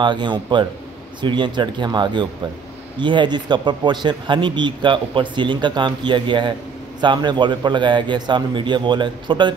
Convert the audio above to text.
आ गए ऊपर, सीढ़ियाँ चढ़ के हम आगे ऊपर। ये है जिसका ऊपर portion honey bee का ऊपर सीलिंग का काम किया गया है। सामने वॉलपेपर लगाया गया है, सामने मीडिया वॉल है, छोटा।